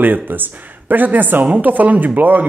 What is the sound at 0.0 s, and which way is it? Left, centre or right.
Speech, right.